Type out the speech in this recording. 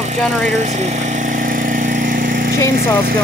Generators and chainsaws going.